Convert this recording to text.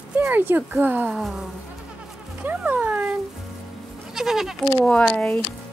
There you go. Come on. Good boy.